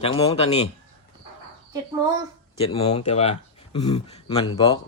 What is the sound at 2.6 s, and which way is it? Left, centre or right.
Speech, centre.